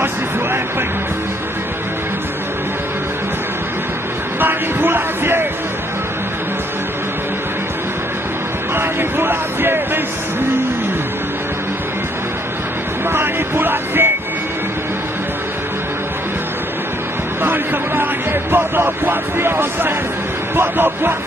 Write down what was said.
Zły efekt. Manipulacje! Manipulacje myśli! Manipulacje! Manipulacje! Bo to kłamstwo. Bo to kłamstwo.